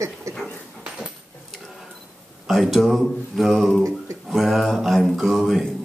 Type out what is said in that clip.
I don't know where I'm going.